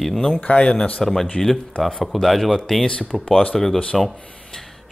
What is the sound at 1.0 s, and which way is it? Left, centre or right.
Speech, centre.